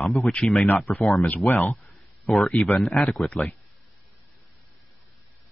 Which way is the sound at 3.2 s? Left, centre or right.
Left.